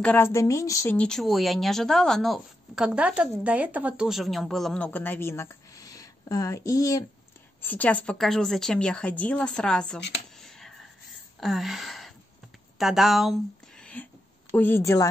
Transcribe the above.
Гораздо меньше, ничего я не ожидала, но когда-то до этого тоже в нем было много новинок. И сейчас покажу, зачем я ходила сразу. Та-дам! Увидела.